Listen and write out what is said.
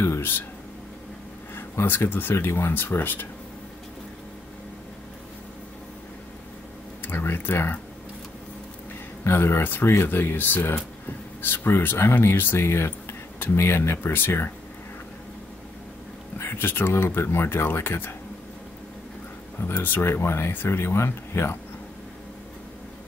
Well, let's get the 31s first. They're right there. Now there are three of these sprues. I'm going to use the Tamiya nippers here. They're just a little bit more delicate. Oh, that is the right one, eh? 31? Yeah.